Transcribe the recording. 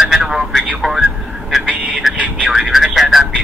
में तो वो वीडियो कॉल भी रिसीव नहीं हो रही थी। मैंने शायद आप।